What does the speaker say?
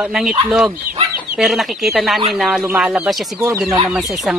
Nangitlog. Pero nakikita namin na lumalabas siya. Siguro doon na naman sa isang